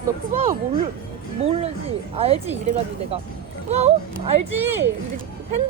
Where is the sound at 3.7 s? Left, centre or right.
Centre.